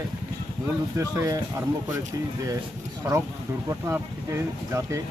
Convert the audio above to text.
মূল উদ্দেশ্যে আরম্ভ করেছি যে সড়ক দুর্ঘটনার থেকে যাতে।